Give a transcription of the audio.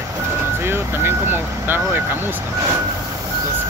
Conocido también como Tajo de Camusa. Los